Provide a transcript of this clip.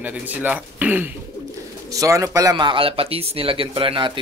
Na din sila. So ano pala mga kalapatids, nilagyan pala natin.